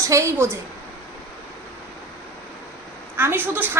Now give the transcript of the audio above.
সেই বোঝে। আমি শুধু।